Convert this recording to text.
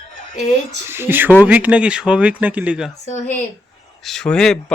H. Souvik নাকি, সৌভিক নাকি লেখা? সোহেব। সোহেব।